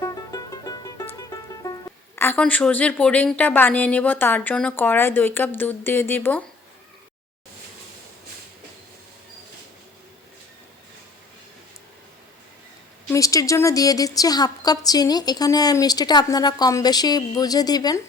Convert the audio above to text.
এখন সুজির পুডিংটা বানিয়ে নিব, তার জন্য কড়াই 2 কাপ দুধ দিয়ে দিব। মিষ্টির জন্য দিয়ে দিচ্ছি হাফ কাপ চিনি। এখানে মিষ্টিটা আপনারা কম বেশি বুঝে দিবেন।